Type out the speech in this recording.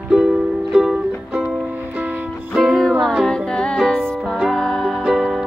You are the spark.